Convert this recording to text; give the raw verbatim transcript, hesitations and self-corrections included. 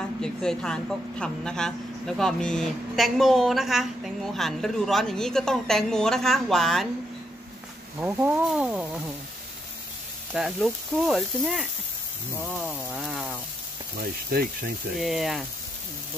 เกดเคยทานก็ทำนะคะ แล้วก็มีแตงโมนะคะ แตงโมหั่นฤดูร้อนอย่างนี้ก็ต้องแตงโมนะคะ หวาน โอ้โห That look good, isn't it? Oh, wow. Nice steaks, ain't they? Yeah.